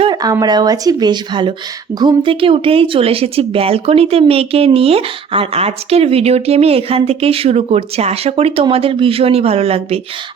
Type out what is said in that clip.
আর আমরাও আছি বেশ ভালো। ঘুম থেকে উঠেই চলে এসেছি ব্যালকনিতে মেয়েকে নিয়ে। আর আজকের ভিডিওটি আমি এখান থেকেই শুরু করছি। আশা করি তোমাদের ভীষণই ভালো লাগবে।